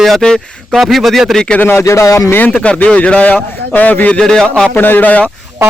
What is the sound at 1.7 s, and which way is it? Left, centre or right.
Speech, left.